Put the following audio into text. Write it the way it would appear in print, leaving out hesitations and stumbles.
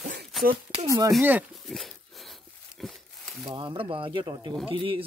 തൊട്ട് മണിയെ. നമ്മുടെ ഭാഗ്യം ഒറ്റ കൊക്കിരി.